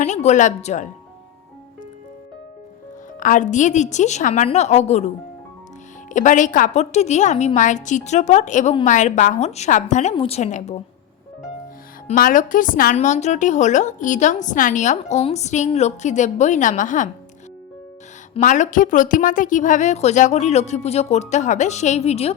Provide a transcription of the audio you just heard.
গোলাপ জল আর দিয়ে দিচ্ছি সামান্য অগরু। এবার এই কাপড়টি দিয়ে আমি মায়ের চিত্রপট এবং মায়ের বাহন সাবধানে মুছে নেব। মা লক্ষ্মীর স্নান মন্ত্রটি হল ইদং স্নানিয়ম ওং শ্রীং লক্ষ্মী দেব্যই নমঃ। মা লক্ষ্মীর প্রতিমাতে কিভাবে কোজাগরী লক্ষ্মী পুজো করতে হবে সেই ভিডিও।